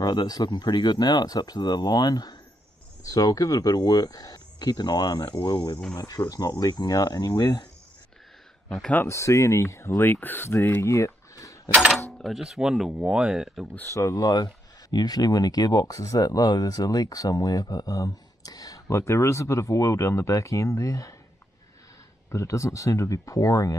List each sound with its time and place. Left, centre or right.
0.0 s speech: left
8.9 s speech: left
10.9 s a sound: left
11.7 s speech: centre
12.2 s speech: centre
13.9 s speech: left
22.3 s speech: left